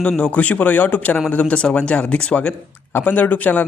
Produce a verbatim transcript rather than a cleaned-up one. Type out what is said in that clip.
बंधूंनो, कृषीपुरव YouTube चॅनलमध्ये तुमच्या सर्वांचे हार्दिक स्वागत. आपण जर यूट्यूब चॅनल.